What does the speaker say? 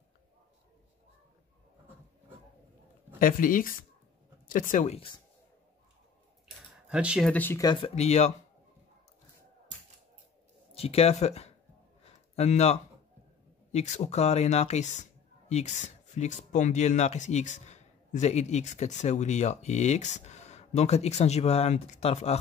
F ل x تتساوي x. هادشي هذا تيكافئ ليا، تيكافئ ان x au carré ناقص x في l'exposant ديال ناقص x زائد x كتساوي ليا x. Donc هاد x غنجيبها عند الطرف الآخر.